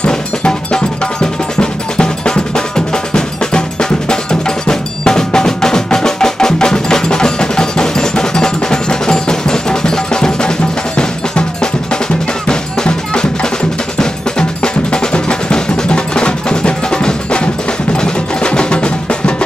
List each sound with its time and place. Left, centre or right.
0.0 s music: left
4.1 s percussion: centre
8.5 s music: centre
11.0 s cowbell: left
14.6 s music: left